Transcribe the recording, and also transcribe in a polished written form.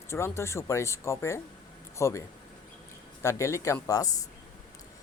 চূড়ান্ত সুপারিশ কবে হবে? The daily campus.